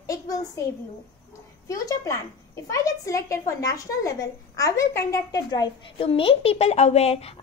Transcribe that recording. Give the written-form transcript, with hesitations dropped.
It will save you. Future plan. If I get selected for national level, I will conduct a drive to make people aware.